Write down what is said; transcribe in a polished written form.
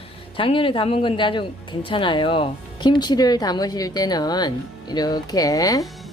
작년에 담은 건데 아주 괜찮아요. 김치를 담으실 때는 이렇게.